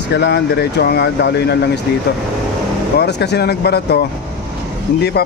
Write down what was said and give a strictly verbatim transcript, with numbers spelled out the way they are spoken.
Kailangan diretso ang daloy ng langis dito. Oras kasi na nagbara to, hindi pa.